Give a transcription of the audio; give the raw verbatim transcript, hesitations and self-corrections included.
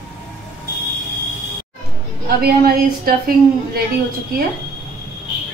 अभी हमारी stuffing ready हो चुकी है।